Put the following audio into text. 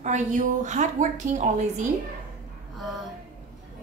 Are you hardworking or lazy?